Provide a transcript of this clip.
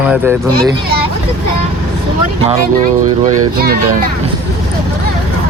అయితే అవుతుంది, 4:20 అవుతుంది టైం.